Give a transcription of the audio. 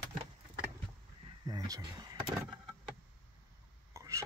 هانتوما كلشي.